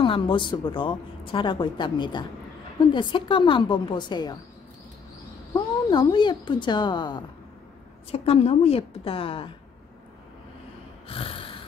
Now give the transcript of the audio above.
모습으로 자라고 있답니다. 근데 색감 한번 보세요. 너무 예쁘죠? 색감 너무 예쁘다.